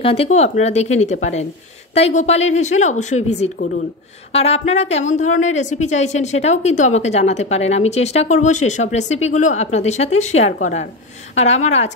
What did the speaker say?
সেখান থেকেও আপনারা দেখে নিতে পারেন। তাই গোপালের হেসেল অবশ্যই ভিজিট করুন। আর আপনারা কেমন ধরনের রেসিপি চাইছেন সেটাও কিন্তু আমাকে জানাতে পারেন, আমি চেষ্টা করব সেসব রেসিপিগুলো আপনাদের সাথে শেয়ার করার। আর আমার আজ